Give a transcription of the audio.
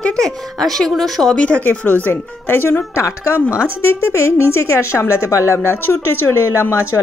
মার্কেটে, আর সেগুলো সবই থাকে ফ্রোজেন। তাই জন্য টাটকা মাছ দেখতে পেয়ে নিজেকে আর সামলাতে পারলাম না, ছুটে চলে এলাম মাছ।